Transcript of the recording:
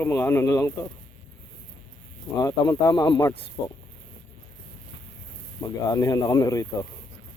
Mga ano na lang to. Mga tama-tama ang March po. Mag-aanihan na kami rito.